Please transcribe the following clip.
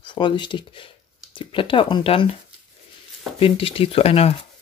Vorsichtig die Blätter und dann binde ich die zu einer